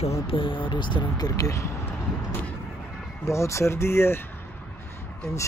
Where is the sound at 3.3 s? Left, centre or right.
Left.